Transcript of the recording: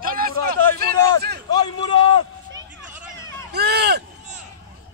Ay Murad, ay Murad, ay Murad. Bir.